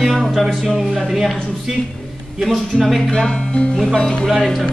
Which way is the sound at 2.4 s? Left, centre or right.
Centre.